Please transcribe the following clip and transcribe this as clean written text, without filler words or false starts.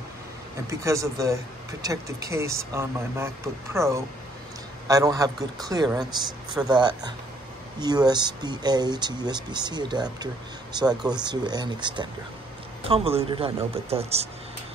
And because of the protective case on my MacBook Pro, I don't have good clearance for that USB-A to USB-C adapter, so I go through an extender. Convoluted, I know, but that's